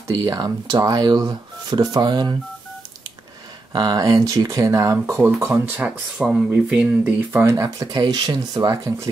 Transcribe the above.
The dial for the phone, and you can call contacts from within the phone application. So I can click